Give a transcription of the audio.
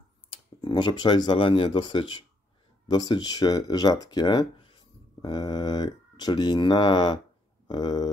Może przejść zalanie dosyć rzadkie, czyli na